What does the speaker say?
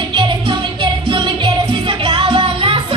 Quieres, no me quieres, no me quieres y se acaban las.